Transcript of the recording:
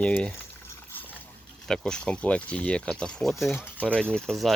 Також в комплекті є катафоти передній та задній.